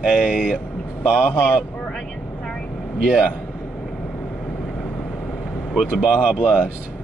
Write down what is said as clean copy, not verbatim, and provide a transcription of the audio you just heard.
A Baja... Or onions, sorry. Yeah. With the Baja Blast.